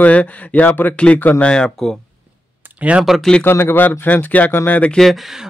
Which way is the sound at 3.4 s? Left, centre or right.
Left.